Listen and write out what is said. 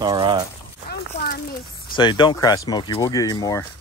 All right. I promise. Say, don't cry, Smokey. We'll get you more.